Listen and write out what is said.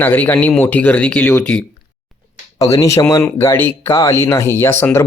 नागरिकांनी मोठी गर्दी केली होती. अग्निशमन गाडी का आली नाही या संदर्भात.